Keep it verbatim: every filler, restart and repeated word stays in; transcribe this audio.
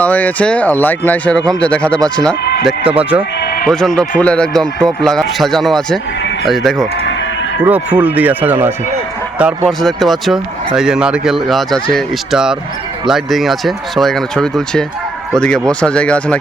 হয়ে গেছে আর লাইট নাই সেরকম যে দেখাতে পাচ্ছি না। দেখতে পাচ্ছ প্রচণ্ড ফুলের একদম টোপ লাগা সাজানো আছে। এই যে দেখো পুরো ফুল দিয়ে সাজানো আছে। তারপর সে দেখতে পাচ্ছ এই যে নারকেল গাছ আছে, স্টার লাইট দিং আছে, সবাই এখানে ছবি তুলছে। ওদিকে বসার জায়গা আছে না।